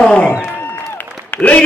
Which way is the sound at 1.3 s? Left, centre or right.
Left.